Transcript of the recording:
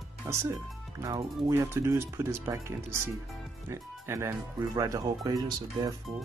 That's it. Now all we have to do is put this back into C and then rewrite the whole equation. So therefore,